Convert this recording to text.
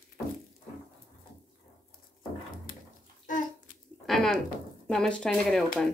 Hang on, Mama's trying to get it open.